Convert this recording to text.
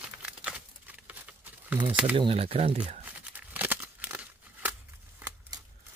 No salió un alacrán, tío.